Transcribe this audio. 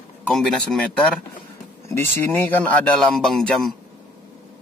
Combination meter. Di sini kan ada lambang jam.